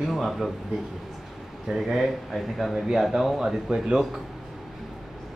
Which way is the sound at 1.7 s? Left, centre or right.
Centre.